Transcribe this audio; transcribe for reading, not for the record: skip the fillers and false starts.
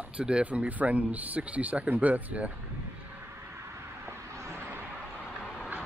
Today for my friend's 62nd birthday.